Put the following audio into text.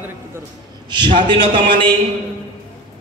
স্বাধীনতা মানে।